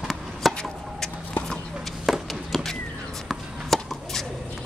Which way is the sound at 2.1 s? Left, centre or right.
Centre.